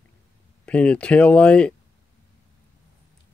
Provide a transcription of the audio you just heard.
Painted tail light.